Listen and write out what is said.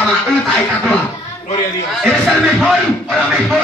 Gloria a Dios. Eres el mejor o la mejor.